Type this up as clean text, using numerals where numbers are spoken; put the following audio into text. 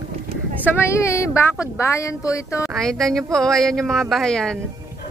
Sa may Bakod Bayan po ito. Nakita nyo po, oh, ayan yung mga bahayan.